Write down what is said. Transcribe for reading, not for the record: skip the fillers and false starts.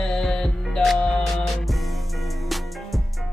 And.